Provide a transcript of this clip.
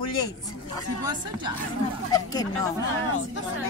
Pugliese. Si può assaggiare? Perché no?